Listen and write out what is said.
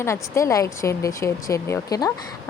నచ్చితే లైక్ చేయండి, షేర్ చేయండి, ఓకేనా?